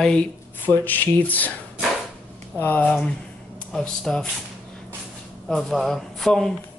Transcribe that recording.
8-foot sheets of stuff, of foam.